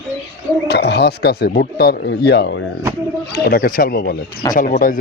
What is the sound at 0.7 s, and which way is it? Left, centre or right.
A man's voice, left.